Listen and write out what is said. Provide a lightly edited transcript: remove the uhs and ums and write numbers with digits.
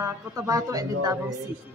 Cotabato and in Davao City.